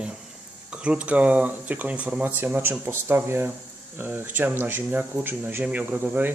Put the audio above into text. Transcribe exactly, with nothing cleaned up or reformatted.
Krótka tylko informacja, na czym postawię. Chciałem na ziemniaku, czyli na ziemi ogrodowej.